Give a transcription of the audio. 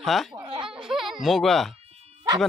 হা? মগৱা। কিমান?